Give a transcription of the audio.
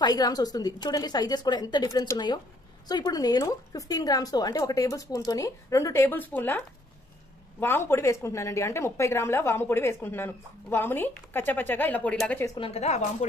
5 grams వస్తుంది. చూడండి sizes కూడా ఎంత డిఫరెన్స్ ఉన్నాయో. సో ఇప్పుడు నేను 15 గ్రామ్స్తో అంటే ఒక టేబుల్ స్పూన్తోని 2 టేబుల్ స్పూన్ల వాము పొడి వేసుకుంటున్నానండి. అంటే 30 గ్రాముల వాము పొడి వేసుకుంటున్నాను. వాముని కచ్చపచ్చగా ఇలా పొడిలాగా చేసుకున్నాను కదా, ఆ వాము పొడి.